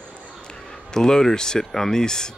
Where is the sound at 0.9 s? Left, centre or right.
Centre.